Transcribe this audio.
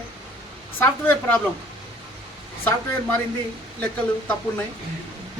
Software problem, software మారింది, లెక్కలు తప్పున్నాయి.